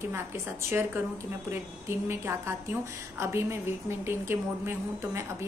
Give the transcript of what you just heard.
कि मैं आपके साथ शेयर करूं कि मैं पूरे दिन में क्या खाती हूँ। अभी मैं वेट मेंटेन के मोड में हूँ, तो मैं अभी।